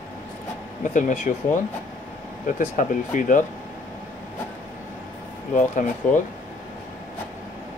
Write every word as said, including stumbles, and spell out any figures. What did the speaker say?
مثل ما تشوفون تسحب ال feeder الورقة من فوق.